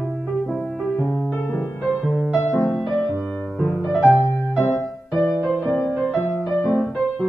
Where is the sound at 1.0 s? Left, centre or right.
Left.